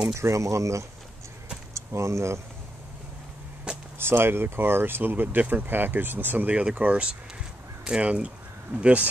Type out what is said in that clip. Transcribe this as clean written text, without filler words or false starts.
Trim on the side of the car. It's a little bit different package than some of the other cars. And this